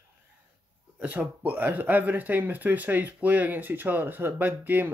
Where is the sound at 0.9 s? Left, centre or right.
Centre.